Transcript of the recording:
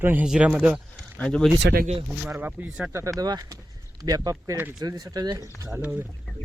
જીરામાં દવા. આ જો બધી છટાઈ ગઈ. હું મારા બાપુજી છાંટતા હતા દવા, બે પપ કરી એટલે જલ્દી છટાઈ જાય. ચાલો હવે.